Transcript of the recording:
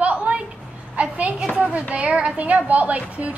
I think it's over there. I think I bought like 2